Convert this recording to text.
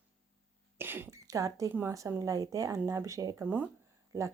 కార్తీక మాసంలో అయితే అన్నాభిషేకము.